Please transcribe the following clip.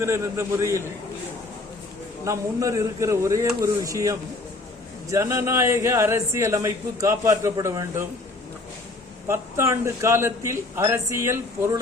என்ற முறையில் நம் முன்னர் இருக்கிற ஒரே ஒரு விஷயம், ஜனநாயக அரசியல் அமைப்பு காப்பாற்றப்பட வேண்டும். 10 ஆண்டு காலத்தில் அரசியல் பொருளாதார.